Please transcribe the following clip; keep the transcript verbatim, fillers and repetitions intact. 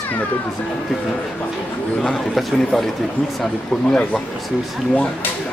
Ce qu'on appelle des études techniques. Léonard était passionné par les techniques, c'est un des premiers à avoir poussé aussi loin.